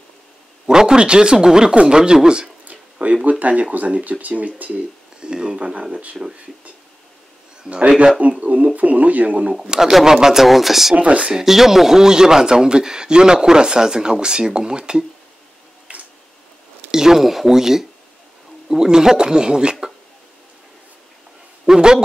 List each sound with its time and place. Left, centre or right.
0.7 s speech: centre
2.7 s a sound: right
3.3 s speech: right
5.2 s speech: right
8.2 s speech: right
9.5 s speech: centre
11.0 s speech: right
11.3 s speech: centre
15.9 s tick-tock: right
16.9 s a sound: centre
18.7 s speech: centre
21.6 s a man's voice: centre